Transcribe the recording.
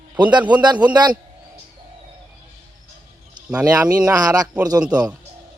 Phone দেন, phone দেন, phone দেন। মানে আমি না হারাক পর্যন্ত।